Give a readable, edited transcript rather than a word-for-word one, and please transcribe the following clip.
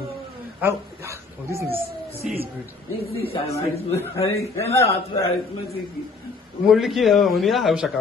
Oh, this is See, good. English and arithmetic. Now arithmetic. Mo rí kí ẹ ní, I wish I can.